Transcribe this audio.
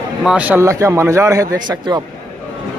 माशाअल्लाह क्या मंज़र है, देख सकते हो आप।